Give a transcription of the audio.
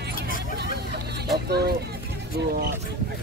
Satu, dua.